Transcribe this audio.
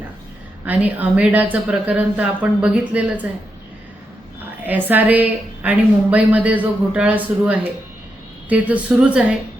आणि अमेडाचं प्रकरण तर आपण बघितलेलंच आहे. SRA आणि मुंबईमध्ये जो घोटाळा सुरू आहे ते तर सुरूच आहे.